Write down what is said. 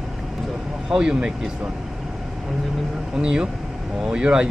So how you make this one? Only you? Oh, your idea.